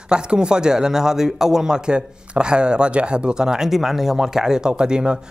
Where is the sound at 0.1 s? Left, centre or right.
Right.